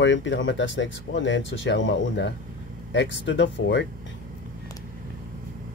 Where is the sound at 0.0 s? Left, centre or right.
Left.